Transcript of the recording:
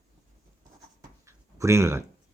Bring을.